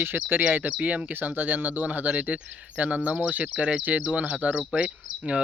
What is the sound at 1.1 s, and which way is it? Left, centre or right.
Speech, right.